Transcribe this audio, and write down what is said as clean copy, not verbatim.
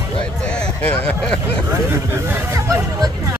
Right there. What are you looking at?